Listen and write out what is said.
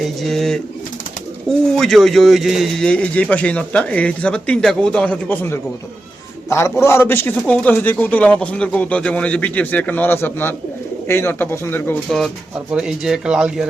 এই যে ওই যে ওই যে ওই যে এই যে এই যে পাশে এই নটটা, এই হচ্ছে আবার তিনটা কবুতর আমার সবচেয়ে পছন্দের কবুতর। তারপরেও আরও বেশ কিছু কবুতর আছে যে কবুতরগুলো আমার পছন্দের কবুতর, যেমন এই যে বিটিএফসি একটা নর আছে আপনার, এই নটটা পছন্দের কবুতর। তারপরে এই যে একটা লাল গিয়ার।